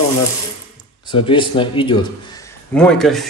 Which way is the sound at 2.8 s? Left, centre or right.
Centre.